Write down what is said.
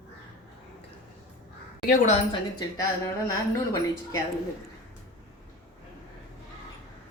வைக்கக்கூடாதுன்னு சங்கரி சொல்லிட்டா, அதனால நான் இன்னொன்று பண்ணி வச்சுருக்கேன். அதுலேருந்து.